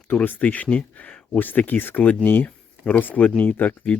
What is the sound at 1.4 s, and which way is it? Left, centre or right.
Speech, left.